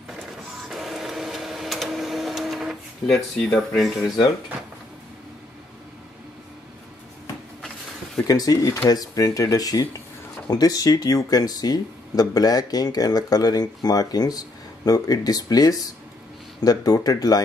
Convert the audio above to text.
Let's see the print result. We can see it has printed a sheet. On this sheet you can see the black ink and the color ink markings. Now it displays the dotted line.